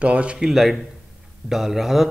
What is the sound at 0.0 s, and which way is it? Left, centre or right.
Speech, right.